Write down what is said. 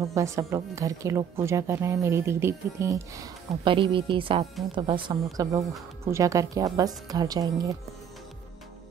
बस सब लोग घर के लोग पूजा कर रहे हैं। मेरी दीदी भी थी और परी भी थी साथ में। तो बस हम लोग सब लोग पूजा करके अब बस घर जाएंगे।